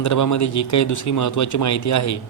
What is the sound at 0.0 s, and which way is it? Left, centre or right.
A man's voice, left.